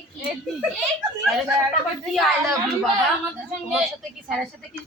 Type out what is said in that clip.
স্যারের সাথে আবার কি I love you বাবা? তোমার সাথে কি স্যারের সাথে কি?